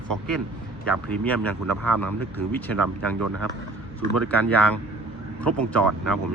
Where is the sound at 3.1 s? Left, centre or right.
Right.